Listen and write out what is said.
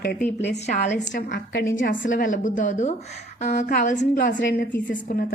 అయితే ఈ ప్లేస్ చాలా ఇష్టం. అక్కడి నుంచి అస్సలు వెళ్ళబుద్ధి అవ్వదు. కావాల్సిన గ్లాసరీ అయినా తీసేసుకున్న.